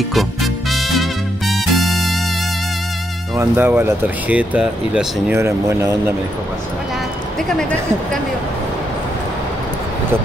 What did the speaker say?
No andaba la tarjeta y la señora en buena onda me dejó pasar. Hola, déjame verte tu cambio. Estos